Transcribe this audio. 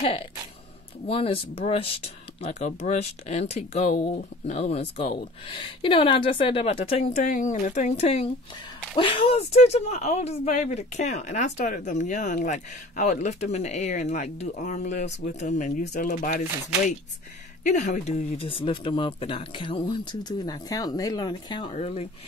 Pack. One is brushed, like a brushed antique gold, and the other one is gold. You know, and I just said that about the ting ting and the ting ting. When I was teaching my oldest baby to count, and I started them young, like I would lift them in the air and like do arm lifts with them and use their little bodies as weights. You know how we do, you just lift them up and I count 1, 2, 3, and I count, and they learn to count early.